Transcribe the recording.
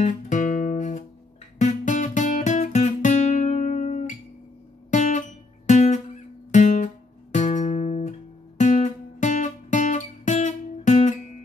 (no speech)